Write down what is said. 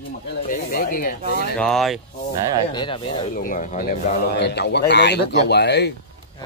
Rồi, để rồi. Để luôn rồi, thôi đem ra luôn rồi. Chậu bắt tài cậu bể.